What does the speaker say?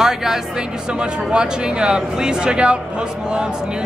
Alright guys, thank you so much for watching. Please check out Post Malone's new